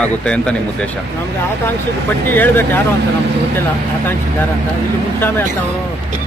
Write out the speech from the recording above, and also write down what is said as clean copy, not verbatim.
ಆಗುತ್ತೆ ಅಂತ ನಿಮ್ಮ ಉದ್ದೇಶ? ನಮಗೆ ಆಕಾಂಕ್ಷಿ ಪಟ್ಟಿ ಹೇಳ್ಬೇಕು ಯಾರು ಅಂತ ನಮ್ಗೆ ಗೊತ್ತಿಲ್ಲ, ಆಕಾಂಕ್ಷಿ ಯಾರು ಅಂತ. ಇಲ್ಲಿ ಮುನ್ಸ್ವಾಮಿ ಅಂತ ಅವರು.